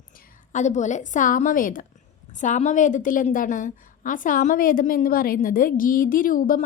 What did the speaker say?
അതുപോലെ സാമവേദം. സാമവേദത്തിൽ എന്താണ്? ആ സാമവേദം എന്ന് പറയുന്നത് ഗീതി രൂപം.